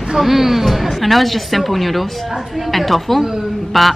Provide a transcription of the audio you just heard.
I know it's just simple noodles and tofu, but